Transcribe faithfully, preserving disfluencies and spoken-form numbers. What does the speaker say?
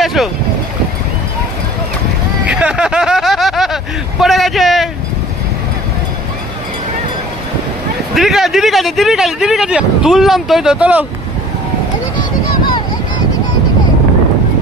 এসো, পড়ে গেছে। দিদির কাছে, দিদির কাছে, দিদির কাছে, দিদির কাছে তুললাম তো, তো চলো।